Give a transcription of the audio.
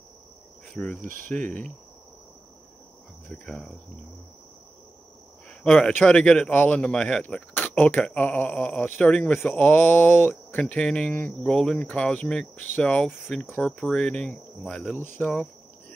Through the sea of the cosmos. All right, I try to get it all into my head. Like, okay, starting with the all-containing golden cosmic self, incorporating my little self.